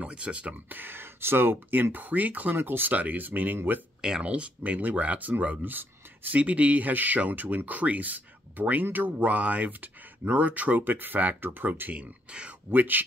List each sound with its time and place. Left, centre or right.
0.0 s speech: right
0.7 s speech: right
2.5 s speech: right
4.0 s speech: right
5.7 s speech: right
11.9 s speech: right
12.7 s speech: right